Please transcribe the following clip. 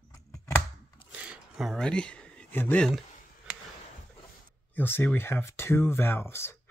Alrighty, and then you'll see we have two valves.